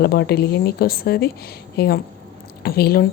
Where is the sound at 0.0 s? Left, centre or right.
Left.